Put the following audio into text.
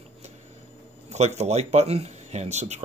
Click the like button and subscribe.